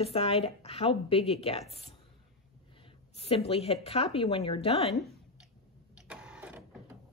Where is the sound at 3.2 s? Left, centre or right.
Left.